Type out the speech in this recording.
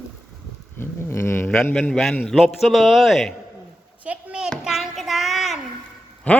แวนแวนแวนหลบซะเลย Checkmate กลางกระดาน ฮะ